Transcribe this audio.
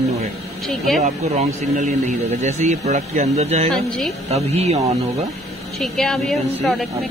No है, ठीक है, मतलब आपको रॉन्ग सिग्नल ये नहीं देगा। जैसे ये प्रोडक्ट के अंदर जाएगा हाँ जी, तभी ऑन होगा। ठीक है, अब ये हम प्रोडक्ट में।